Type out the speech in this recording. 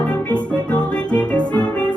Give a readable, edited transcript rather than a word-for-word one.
До пісні долетіти сили.